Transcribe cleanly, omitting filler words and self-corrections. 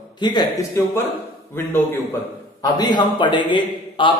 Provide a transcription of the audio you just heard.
ठीक है, किसके ऊपर? विंडो के ऊपर। अभी हम पढ़ेंगे। आप।